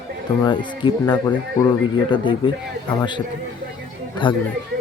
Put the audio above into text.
তোমরা স্কিপ না করে পুরো ভিডিওটা দেখবে, আমার সাথে থাকবে।